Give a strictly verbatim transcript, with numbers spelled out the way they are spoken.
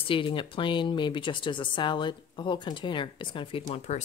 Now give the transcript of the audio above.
Eating it plain, maybe just as a salad. A whole container is gonna feed one person.